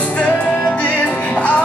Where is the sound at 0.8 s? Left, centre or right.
Left.